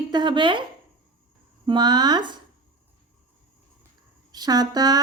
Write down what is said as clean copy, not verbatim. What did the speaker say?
লিখতে হবে? মাছ, সাঁতার।